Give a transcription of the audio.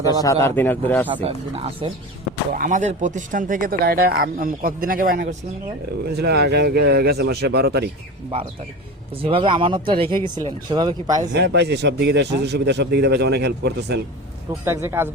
7-8 দিন ধরে আসছি। 7-8 দিন আছেন। তো আমাদের প্রতিষ্ঠান থেকে তো গাড়িটা কতদিন আগে বায়না করছিলেন ভাই? বলছিলাম গেছে মাসে 12 তারিখ। 12 তারিখ। তো যেভাবে আমানতটা রেখে গেছিলেন সেভাবে কি পাইছেন? হ্যাঁ পাইছি, সব দিকে সুযোগ সুবিধা সব দিকে পাইছি, অনেক হেল্প করতেছেন। টুকটাক যে কাজ।